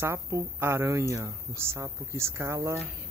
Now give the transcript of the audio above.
Sapo-aranha, um sapo que escala.